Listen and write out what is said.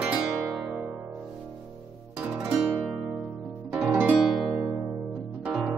(no speech)